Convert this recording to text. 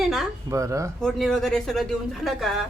ना. बरं. फोडणी वगैरे सगळं देऊन झालं का?